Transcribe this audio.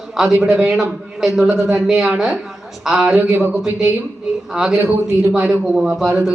അതിവിടെ വേണം എന്നുള്ളത് തന്നെയാണ് ആരോഗ്യ വകുപ്പിന്റെയും ആഗ്രഹവും തീരുമാനവും. അപ്പൊ അത്.